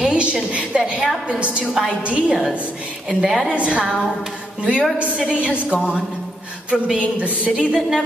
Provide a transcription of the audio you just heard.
That happens to ideas, and that is how New York City has gone from being the city that never